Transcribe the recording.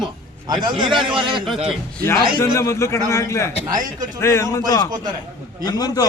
ತೀರಾ ಅನಿವಾರ್ಯ ಆದ್ರೆ ಕಳಿಸ್ಲಿ. ಯಾವ ದಂಧೆ ಮೊದಲು ಕಡಿಮೆ ಆಗ್ಲಿ. ನಾಯಿ ಕಚ್ಚುದ್ರೆ 100 ರೂಪಾಯಿ ಇಸ್ಕೋತಾರೆ. ಈ 100 ಹನುಮಂತು.